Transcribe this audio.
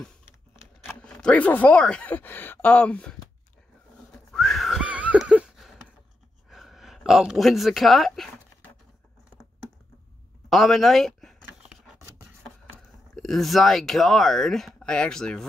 3 for 4. Whimsicott, Omanyte, Zygarde. I actually